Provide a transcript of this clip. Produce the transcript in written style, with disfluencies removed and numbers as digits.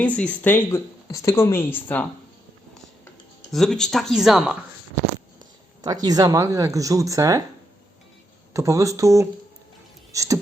Więcej z tego miejsca zrobić taki zamach. Taki zamach, że jak rzucę, to po prostu, że to